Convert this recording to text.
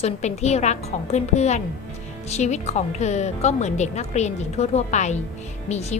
จนเป็นที่รักของเพื่อนๆ ชีวิตของเธอก็เหมือนเด็กนักเรียนหญิงทั่วๆไป มีชี